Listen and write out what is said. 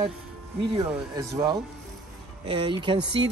Video as well. You can see.